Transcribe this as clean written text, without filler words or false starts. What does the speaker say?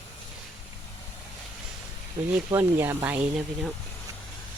วันนี้พ่นยาใบนะพี่น้อง